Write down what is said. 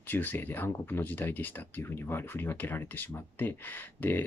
中世で暗黒の時代でしたっていうふうに振り分けられてしまって、で、